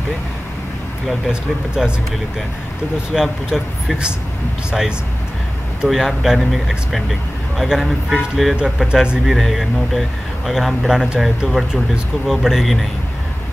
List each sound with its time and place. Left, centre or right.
3.2 s speech: centre
9.0 s speech: centre
9.3 s speech: centre